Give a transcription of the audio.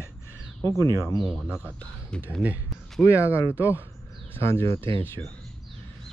奥には門はなかったみたいね。上上がると三重天守。